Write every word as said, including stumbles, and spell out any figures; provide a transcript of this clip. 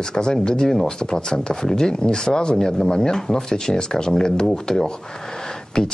Предсказаем до девяноста процентов людей, не сразу, не одномоментно, но в течение, скажем, лет двух, трех, пяти.